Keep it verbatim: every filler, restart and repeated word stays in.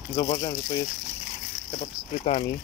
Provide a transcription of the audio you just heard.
Zauważyłem, że to jest kebab z frytami.